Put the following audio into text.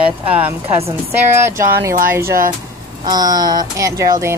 Cousin Sarah, John, Elijah, Aunt Geraldine,